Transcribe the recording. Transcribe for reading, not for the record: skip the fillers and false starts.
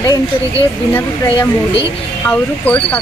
ಹೆಂಡತಿಯರಿಗೆ ಭಿನ್ನಾಭಿಪ್ರಾಯ ಮೂಡಿ ಅವರು ಕೋರ್ಟ್.